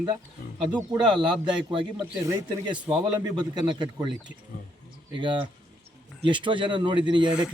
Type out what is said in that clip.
ಅದು ಕೂಡ ಲಾಭದಾಯಕವಾಗಿ ಮತ್ತು ರೈತನಿಗೆ ಸ್ವಾವಲಂಬಿ ಬದುಕನ್ನು ಕಟ್ಕೊಳ್ಳಿಕ್ಕೆ. ಈಗ ಎಷ್ಟೋ ಜನ ನೋಡಿದ್ದೀನಿ, 2 ಎಕರೆ.